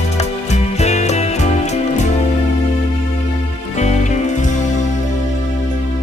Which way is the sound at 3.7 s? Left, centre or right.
Left.